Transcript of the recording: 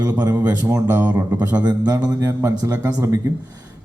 പറയുമ്പോൾ വിഷമം ഉണ്ടാവാറുണ്ട്. പക്ഷെ അതെന്താണെന്ന് ഞാൻ മനസ്സിലാക്കാൻ ശ്രമിക്കും.